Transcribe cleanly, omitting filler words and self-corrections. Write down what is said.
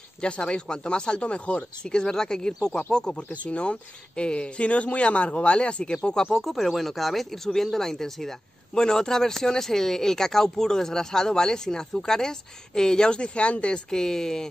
Ya sabéis, cuanto más alto mejor. Sí que es verdad que hay que ir poco a poco, porque si no es muy amargo, ¿vale? Así que poco a poco, pero bueno, cada vez ir subiendo la intensidad. Bueno, otra versión es el cacao puro desgrasado, ¿vale? Sin azúcares. Ya os dije antes que